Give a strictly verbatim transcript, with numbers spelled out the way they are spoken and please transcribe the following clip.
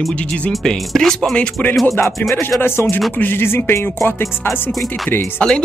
De desempenho, principalmente por ele rodar a primeira geração de núcleos de desempenho Cortex A cinquenta e três. Além do